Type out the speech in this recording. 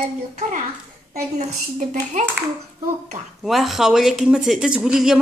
هاد القرعة بعد نغشي دابا هادو هكا. واخا، ولكن ما تتقولي لي.